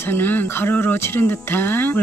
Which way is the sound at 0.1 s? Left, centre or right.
Left.